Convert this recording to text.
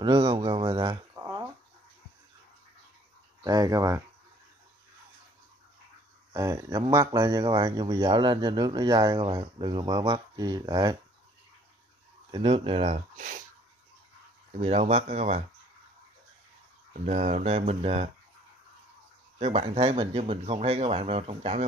Nước không các bạn ta? Có. Đây các bạn. Đây, nhắm mắt lên nha các bạn, nhưng mà dở lên cho nước nó ra nha các bạn, đừng có mở mắt chi để cái nước này là bị đau mắt đó các bạn. Hôm nay mình các bạn thấy mình chứ mình không thấy các bạn đâu, thông cảm.